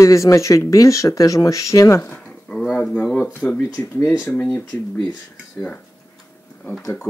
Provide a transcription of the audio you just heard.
Візьми чуть більше, ти ж мужчина. Ладно, от собі чуть менше, мені чуть більше. Все. От тако.